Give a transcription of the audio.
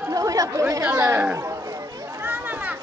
No voy a poder.